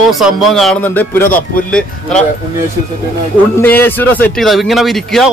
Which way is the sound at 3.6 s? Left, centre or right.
Centre.